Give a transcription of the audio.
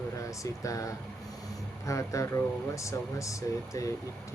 Surā sitā bhātaro vāsavassete.